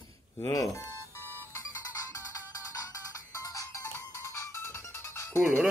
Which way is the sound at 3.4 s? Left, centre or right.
Left.